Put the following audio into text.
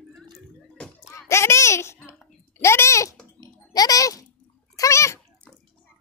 Daddy! Daddy! Daddy! Come here!